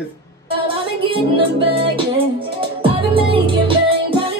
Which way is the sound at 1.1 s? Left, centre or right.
Centre.